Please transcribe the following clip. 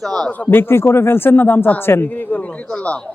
বিক্রি করে ফেলছেন না দাম চাচ্ছেন? বিক্রি করলাম।